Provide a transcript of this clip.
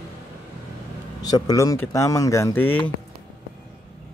Sebelum kita mengganti.